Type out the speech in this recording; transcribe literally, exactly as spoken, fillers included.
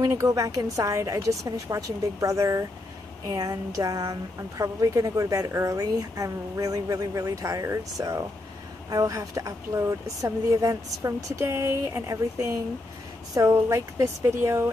I'm gonna go back inside. I just finished watching Big Brother, and um, I'm probably gonna go to bed early. I'm really, really, really tired, so I will have to upload some of the events from today and everything. So like this video.